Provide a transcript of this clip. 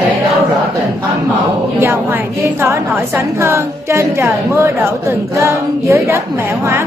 Đâu rõ tình thâm mẫu. Dầu hoàng thiên khó nổi sánh hơn, trên trời mưa đổ từng cơn, dưới đất mẹ hóa.